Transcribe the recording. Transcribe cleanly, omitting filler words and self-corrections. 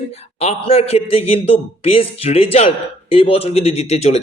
আপনার ক্ষেত্রে কিন্তু বেস্ট রেজাল্ট এই বছর কিন্তু দিতে চলেছে।